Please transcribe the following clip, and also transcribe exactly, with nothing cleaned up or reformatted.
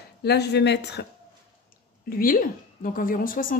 Là, je vais mettre l'huile, donc environ soixante.